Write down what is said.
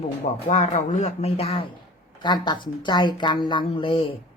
บ่งบอกว่าเราเลือกไม่ได้ การตัดสินใจการลังเล